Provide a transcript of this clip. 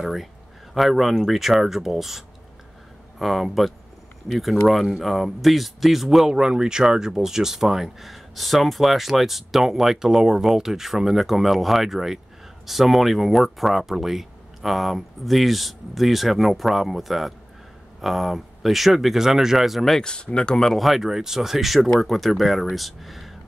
I run rechargeables, but you can run these will run rechargeables just fine. Some flashlights don't like the lower voltage from the nickel metal hydride. Some won't even work properly. These have no problem with that. They should, because Energizer makes nickel metal hydride, so they should work with their batteries.